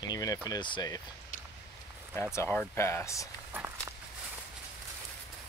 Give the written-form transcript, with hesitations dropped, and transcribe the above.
And even if it is safe, that's a hard pass.